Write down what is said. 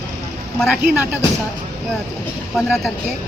मराठी नाटक आसा 15 तारखेक.